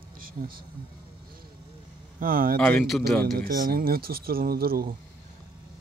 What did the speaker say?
Щас. А, это, він туди дивиться. блин, это я не в ту сторону дорогу.